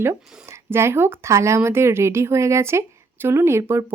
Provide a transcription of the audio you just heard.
যাই হোক, থালা আমাদের রেডি হয়ে গেছে। চলুন এরপর।